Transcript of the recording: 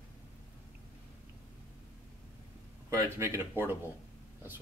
Required to make it a portable. That's